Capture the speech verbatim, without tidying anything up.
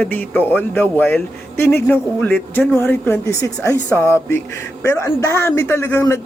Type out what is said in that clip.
Dito all the while, tinignan ko ulit, January twenty-six, ay sabi. Pero ang dami talagang nag